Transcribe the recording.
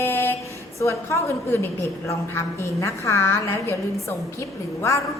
ๆ ส่วนข้ออื่นๆเด็กๆ ลองทำเองนะคะ แล้วอย่าลืมส่งคลิปหรือว่ารูป